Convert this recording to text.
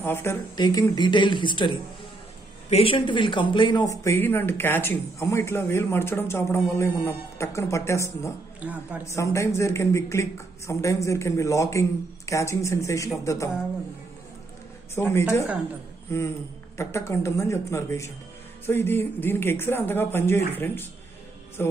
After taking detailed history, patient will complain of pain and catching. అమ్మ, ఇట్లా వేలు మడచడం చాపడం వల్ల ఏమన్నా టక్కున పట్టేస్తుందా? Sometimes there can be click, sometimes there can be locking, catching sensation of the thumb. So major టక్ టక్ అంటుందని చెప్తున్నారు patient. So ఇది దీనికి ఎక్స్రే అంతగా పనిచేయదు ఫ్రెండ్స్. సో.